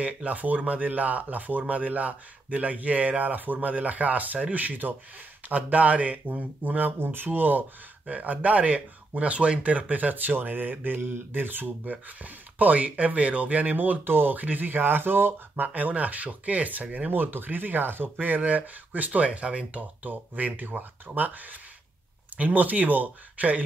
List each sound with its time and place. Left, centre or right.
0.0 s speech: right
7.0 s speech: right
11.8 s speech: right
15.6 s speech: right
16.8 s speech: right
17.1 s speech: right
18.2 s speech: right